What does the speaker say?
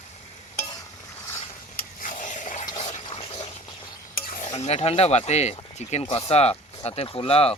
ঠান্ডা ঠান্ডা ভাতে চিকেন কষা, সাথে পোলাও।